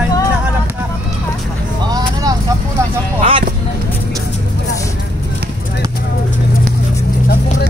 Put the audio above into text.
Mga ano lang, 10 lang, 10. At 10.